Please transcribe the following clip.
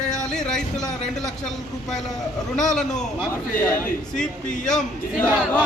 చేయాలి. రైతుల 2 లక్షల రూపాయల రుణాలను సిపిఎం.